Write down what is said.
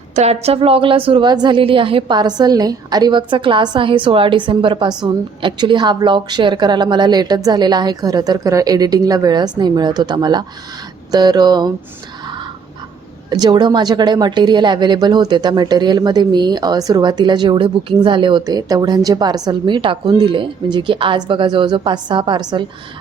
तर आजच्या व्लॉगला सुरुवात झालेली आहे पार्सलने. आरीवर्कचा क्लास आहे 16 डिसेंबरपासून. ॲक्च्युली हा व्लॉग शेअर करायला मला लेटच झालेला आहे खरं तर. खरं एडिटिंगला वेळच नाही मिळत होता मला. तर जेवढं माझ्याकडे मटेरियल अवेलेबल होते, त्या मटेरियलमध्ये मी सुरुवातीला जेवढे बुकिंग झाले होते तेवढ्यांचे पार्सल मी टाकून दिले. म्हणजे की आज बघा, जवळजवळ 5-6 पार्सल.